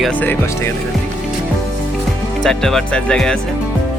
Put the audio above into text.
আছে, এই পাশ থেকে দেখাচ্ছি। চারটা বার চার জায়গায় আছে।